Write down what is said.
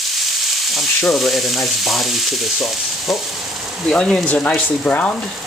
I'm sure it'll add a nice body to the sauce. Oh, the onions are nicely browned.